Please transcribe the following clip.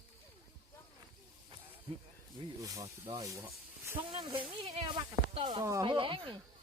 Ui, ha, dai wa. Thong nan ke ni e wa ka tol. Pai leng ni.